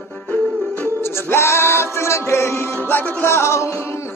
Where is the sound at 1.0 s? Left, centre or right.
Left.